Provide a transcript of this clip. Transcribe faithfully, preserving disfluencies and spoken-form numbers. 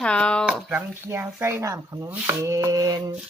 เฒ่า ตำเคียงใส่น้ำขนมจีน